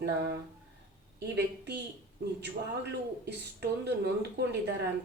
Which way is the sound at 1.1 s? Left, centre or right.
Right.